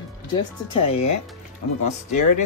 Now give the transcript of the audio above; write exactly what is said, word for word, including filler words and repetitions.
Just a tad. And we're gonna stir it.